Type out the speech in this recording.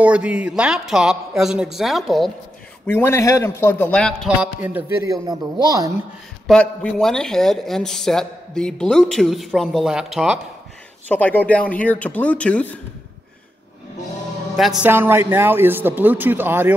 For the laptop, as an example, we went ahead and plugged the laptop into video number 1, but we went ahead and set the Bluetooth from the laptop. So if I go down here to Bluetooth, that sound right now is the Bluetooth audio.